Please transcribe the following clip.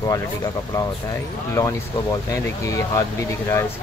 Quality का कपड़ा होता है, लॉन इसको बोलते हैं। देखिए ये हाथ भी दिख रहा है इसके।